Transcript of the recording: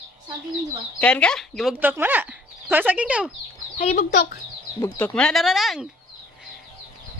Saging di ba? Kain ka? Gibugtok mo na. Kuha saging ka. Hay bugtok. Bugtok mo na, daradang.